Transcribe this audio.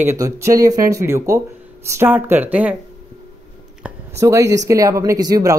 तो चलिए friends, video को स्टार्ट करते हैं। सो गाइज, इसके लिए आप अपने किसी भी ब्राउजर